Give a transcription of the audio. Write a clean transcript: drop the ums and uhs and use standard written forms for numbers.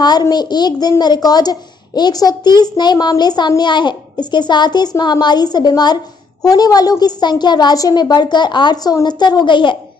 बिहार में एक दिन में रिकॉर्ड 130 नए मामले सामने आए हैं। इसके साथ ही इस महामारी से बीमार होने वालों की संख्या राज्य में बढ़कर 869 हो गई है।